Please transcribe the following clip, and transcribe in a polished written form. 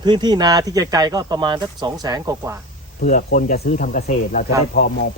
พื้นที่นาที่ไกลๆก็ประมาณสัก200,000กว่า เพื่อคนจะซื้อทำเกษตรเราจะได้พอมอง